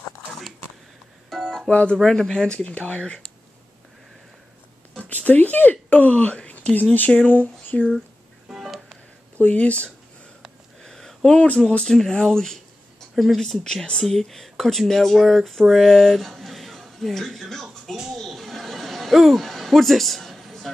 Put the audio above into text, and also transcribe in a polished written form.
Wow, the random hand's getting tired. Did they get Disney Channel here? Please? I want to watch Lost in an Alley. Or maybe some Jessie, Cartoon Network, Fred. Yeah. Drink your milk, fool! Ooh, what's this?